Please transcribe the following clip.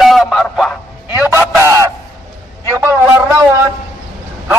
Dalam Arfah. Ieu batas. Ieu mah luar naon?